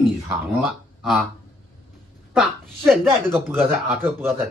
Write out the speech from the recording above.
米长了啊。但现在这个菠菜啊，这菠菜。